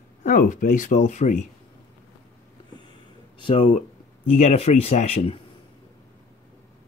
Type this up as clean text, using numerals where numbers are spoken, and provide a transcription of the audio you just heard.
Oh, baseball free. So you get a free session.